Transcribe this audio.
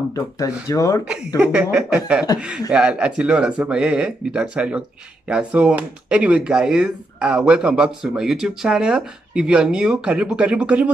Dr. John Ndung'u. Yeah, ati leo anasema yeye ni daktari. Yeah, so anyway guys, welcome back to my YouTube channel. If you are new, karibu karibu karibu.